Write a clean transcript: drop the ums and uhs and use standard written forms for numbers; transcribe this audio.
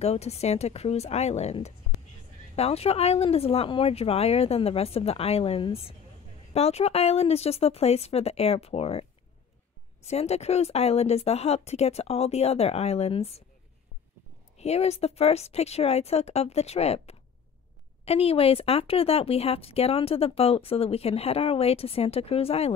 Go to Santa Cruz Island. Baltra Island is a lot more drier than the rest of the islands. Baltra Island is just the place for the airport. Santa Cruz Island is the hub to get to all the other islands. Here is the first picture I took of the trip. Anyways, after that we have to get onto the boat so that we can head our way to Santa Cruz Island.